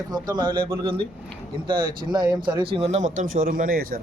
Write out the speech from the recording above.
మొత్తం అవైలబుల్గా ఉంది. ఇంత చిన్న ఏం సర్వీసింగ్ ఉన్నా మొత్తం షోరూంలోనే చేశారు.